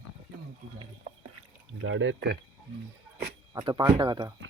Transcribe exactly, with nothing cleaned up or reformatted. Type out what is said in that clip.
झाडं आहेत काय? आता पान टाक आता.